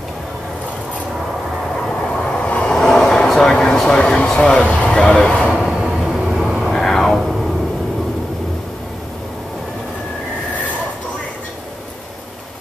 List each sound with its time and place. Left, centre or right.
2.4 s vehicle: left
2.7 s vehicle: centre
4.0 s speech: centre
4.8 s a sound: centre
5.1 s speech: left
5.5 s train: centre
6.7 s a sound: centre